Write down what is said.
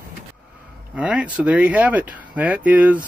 Alright, so there you have it. That is